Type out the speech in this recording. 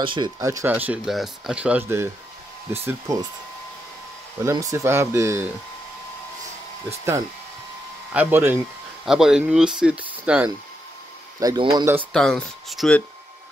I trash it, guys. I trash the seat post. But let me see if I have the stand. I bought a new seat stand, like the one that stands straight.